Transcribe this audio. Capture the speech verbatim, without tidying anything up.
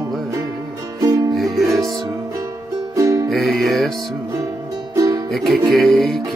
E Iesu, e Iesu, e ke keiki.